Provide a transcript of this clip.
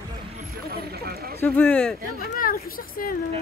شوفي. ما اعرف شخصيا.